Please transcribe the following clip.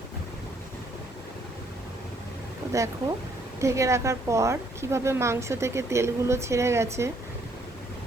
তো দেখো, ঢেকে রাখার পর কিভাবে মাংস থেকে তেলগুলো ছেড়ে গেছে।